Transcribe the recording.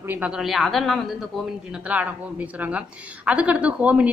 அப்படின்னு பார்க்குறோம் இல்லையா, அதெல்லாம் வந்து இந்த ஹோமினிட் இனத்தில் அடங்கும் அப்படின்னு சொல்கிறாங்க. அதுக்கடுத்து ஹோமினின்.